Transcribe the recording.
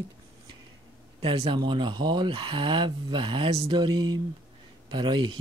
در زمان حال have و has داریم برای.